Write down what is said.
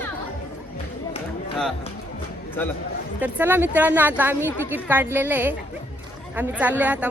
हा, चला. तर चला मित्रांनो, आता आम्ही तिकीट काढलेलं आहे, आम्ही चाललोय आता.